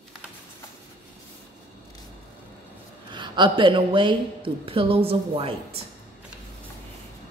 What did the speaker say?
Up and away through pillows of white.